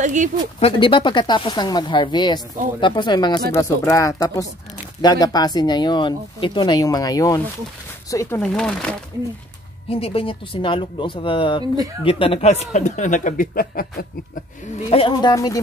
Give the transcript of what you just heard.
Lagi po. Di ba pagkatapos ng mag-harvest, tapos may mga sobra-sobra, tapos gagapasin niya yon. Ito na yung mga yon. So ito na yon. Hindi ba niya to sinalok doon sa gitna ng kalsada na nakabila? Ay, ang dami din.